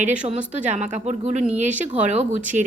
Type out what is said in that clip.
বাইরের সমস্ত জামা কাপড়গুলো নিয়ে এসে ঘরেও গুছিয়ে।